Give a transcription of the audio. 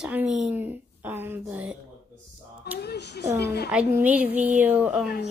I mean, but I made a video.